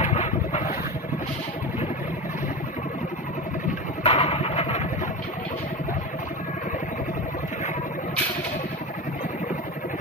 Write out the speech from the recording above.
(no speech)